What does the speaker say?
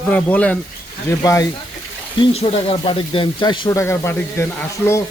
আপনারা বলেন যে ভাই 300 টাকার বাটিক দেন, 400 টাকার বাটিক দেন। আসলে।